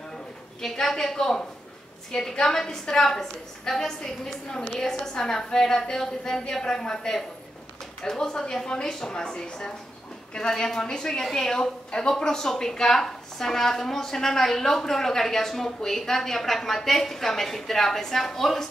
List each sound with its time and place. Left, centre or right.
0.6 s speech: centre